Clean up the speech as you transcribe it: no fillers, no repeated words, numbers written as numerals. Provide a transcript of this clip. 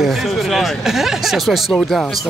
So sorry. So that's why I slow it down. Slow.